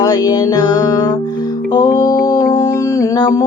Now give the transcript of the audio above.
ఓం నమో.